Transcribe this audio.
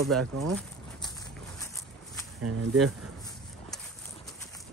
Back on. And if